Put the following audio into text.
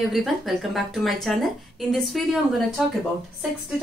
Everyone, welcome back to my channel. In this video, I'm going to talk about sex.